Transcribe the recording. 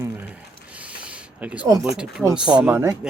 알겠습니다. 멀티플러스. 엄포만에? 네.